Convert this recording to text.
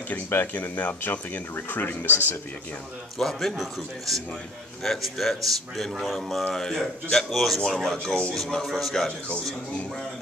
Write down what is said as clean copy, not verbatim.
Getting back in and now jumping into recruiting Mississippi again. Well, I've been recruiting Mississippi. That's been one of my, that was one of my goals when I first got into coaching.